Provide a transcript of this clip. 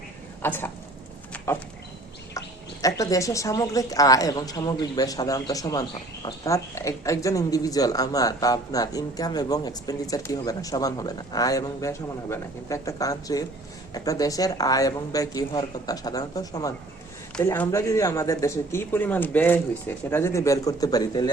আচ্ছা, একটা দেশের সামগ্রিক আয় এবং সামগ্রিক ব্যয় সাধারণত সমান হয়। অর্থাৎ একজন ইন্ডিভিজুয়াল, আমার বা আপনার ইনকাম এবং এক্সপেন্ডিচার কি হবে না? সমান হবে না, আয় এবং ব্যয় সমান হবে না। কিন্তু একটা কান্ট্রির, একটা দেশের আয় এবং ব্যয় কি হওয়ার কথা? সাধারণত সমান হয়। তাহলে আমরা যদি আমাদের দেশে কি পরিমাণ ব্যয় হয়েছে সেটা যদি বের করতে পারি, তাহলে।